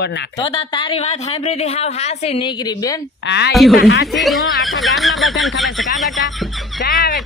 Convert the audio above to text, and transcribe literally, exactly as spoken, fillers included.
નાખે. તો તા તારી વાત સાંભળી હતી, હાવ હાસી નીકળી બેન. હા, એ તો હાચી જ. હું આખા ગામમાં બધાને ખબર છે કા બેટા? ક્યાં આવે?